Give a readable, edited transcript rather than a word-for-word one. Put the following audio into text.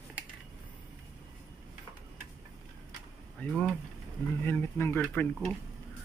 Ayun, yung helmet ng girlfriend ko.